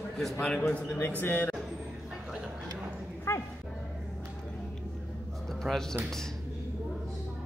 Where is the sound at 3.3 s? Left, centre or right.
Left.